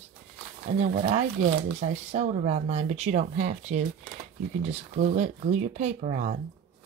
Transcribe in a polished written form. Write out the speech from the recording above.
And then what I did is I sewed around mine, but you don't have to. You can just glue your paper on.